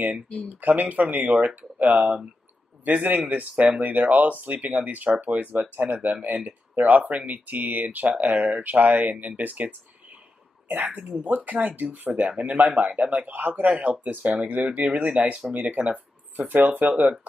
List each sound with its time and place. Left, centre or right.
0.6 s speech: right
10.9 s speech: right
14.9 s speech: right
15.5 s speech: right
16.6 s speech: right